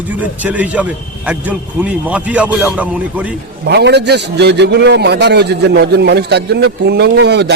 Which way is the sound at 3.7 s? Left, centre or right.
Right.